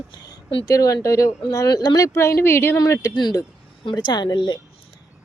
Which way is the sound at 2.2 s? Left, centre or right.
Left.